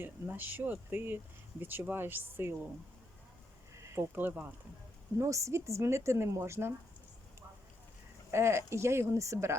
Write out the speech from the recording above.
На що ти відчуваєш силу повпливати? Ну, світ змінити не можна. І я його не собираюся.